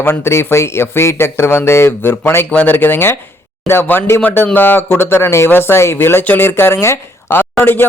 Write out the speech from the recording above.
735 FE tractor வந்து விற்பனைக்கு வந்திருக்குதுங்க. இந்த வண்டி மட்டும்தான் கொடுத்துறேன்னு விவசாயி விலை சொல்லியிருக்காருங்க. அதனுடைய